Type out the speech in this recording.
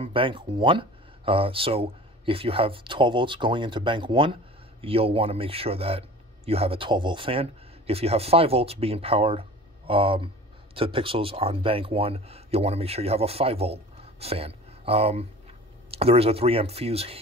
Bank 1. So if you have 12 volts going into bank 1, you'll want to make sure that you have a 12 volt fan. If you have 5 volts being powered to Pixelz on bank 1, you'll want to make sure you have a 5 volt fan. There is a 3 amp fuse.